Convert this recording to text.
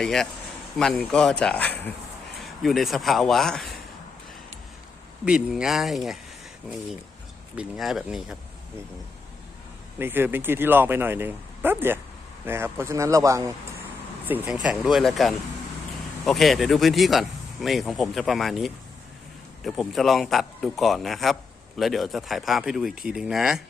เงี้ยมันก็จะ อยู่ในสภาวะ บินง่ายไงนี่บินง่ายแบบนี้ครับ นี่คือเมื่อกี้ที่ลองไปหน่อยหนึ่งแป๊บเดียวนะครับ เพราะฉะนั้นระวัง สิ่งแข็งๆด้วยแล้วกัน โอเค เดี๋ยวดูพื้นที่ก่อนนี่ของผมจะประมาณนี้ เดี๋ยวผมจะลองตัดดูก่อนนะครับ แล้วเดี๋ยวจะถ่ายภาพให้ดูอีกทีหนึ่งนะ